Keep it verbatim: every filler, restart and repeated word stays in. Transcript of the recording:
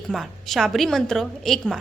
माळ, शाबरी मंत्र एक माळ.